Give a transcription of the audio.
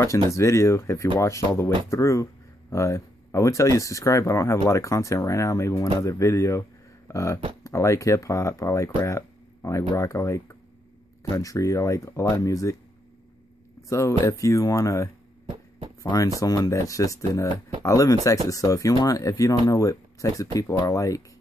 Watching this video, if you watched all the way through, I would tell you to subscribe. I don't have a lot of content right now, maybe one other video. I like hip hop, I like rap, I like rock, I like country, I like a lot of music. So if you want to find someone that's just in a, I live in Texas, so if you don't know what Texas people are like,